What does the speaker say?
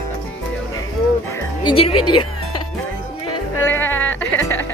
Izin video. Boleh.